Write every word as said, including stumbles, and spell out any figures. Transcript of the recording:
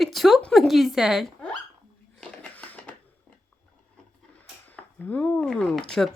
Çok mu güzel? Hmm, köp.